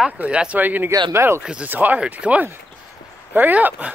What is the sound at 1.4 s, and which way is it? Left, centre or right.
Speech, centre.